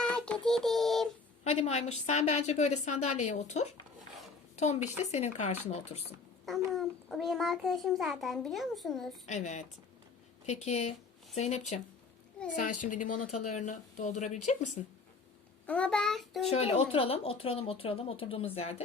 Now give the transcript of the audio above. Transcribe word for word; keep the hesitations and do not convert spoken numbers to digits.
Getirdim. Hadi Maymuş, sen bence böyle sandalyeye otur. Tombiş de senin karşına otursun. Tamam. O benim arkadaşım zaten, biliyor musunuz? Evet. Peki Zeynep'ciğim, Evet. sen şimdi limonatalarını doldurabilecek misin? Ama ben Şöyle oturalım, oturalım, oturalım, oturduğumuz yerde.